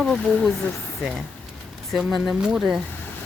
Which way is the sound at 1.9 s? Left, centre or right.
Centre.